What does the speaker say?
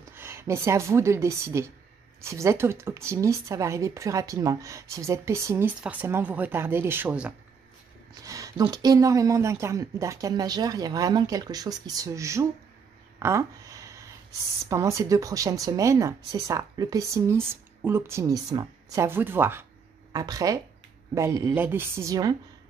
Mais c'est à vous de le décider. Si vous êtes optimiste, ça va arriver plus rapidement. Si vous êtes pessimiste, forcément, vous retardez les choses. Donc, énormément d'arcanes majeurs. Il y a vraiment quelque chose qui se joue, hein, pendant ces 2 prochaines semaines. C'est ça, le pessimisme ou l'optimisme. C'est à vous de voir. Après, la décision,